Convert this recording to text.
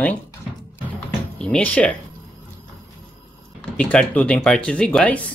E mexer. Picar tudo em partes iguais.